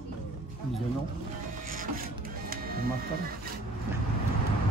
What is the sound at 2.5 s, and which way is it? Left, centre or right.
Printer, right.